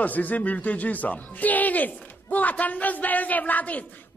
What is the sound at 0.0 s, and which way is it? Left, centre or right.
Speech, left.